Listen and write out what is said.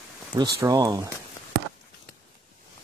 Real strong.